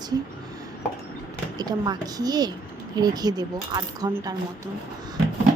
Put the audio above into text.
এটা মাখিয়ে রেখে দেবো আধ ঘন্টার মতো।